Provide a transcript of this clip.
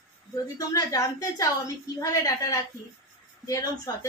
যদি তোমরা জানতে চাও আমি কিভাবে ডাটা রাখি, যে এরকম সতেজ।